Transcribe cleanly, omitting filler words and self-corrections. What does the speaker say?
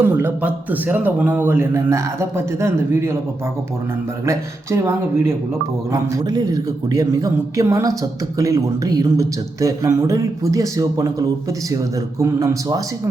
உள்ள 10 சிறந்த உணவுகள் என்னென்ன, அதை பற்றி தான் இந்த வீடியோவில் இப்போ பார்க்க போகிறோம் நண்பர்களே. சரி வாங்க வீடியோக்குள்ளே போகலாம். நம் உடலில் இருக்கக்கூடிய மிக முக்கியமான சத்துக்களில் ஒன்று இரும்பு சத்து. நம் உடலில் புதிய சிவப்பணுக்கள் உற்பத்தி செய்வதற்கும் நம் சுவாசிக்கும்